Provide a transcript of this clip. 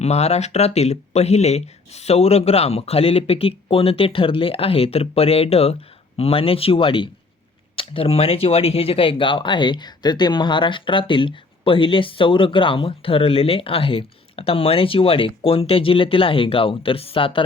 महाराष्ट्रातील पहिले सौरग्राम खालीलपैकी कोणते ठरले आहे? तर पर्याय ड, मन्याचीवाडी. तर मन्याचीवाडी हे जे काही गाव आहे, तर ते महाराष्ट्रातील पहिले सौरग्राम ठरलेले आहे. आता मन्याचीवाडी कोणत्या जिल्ह्यातील आहे गाव? तर सातारा.